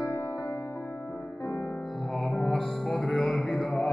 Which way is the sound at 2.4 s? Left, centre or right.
Centre.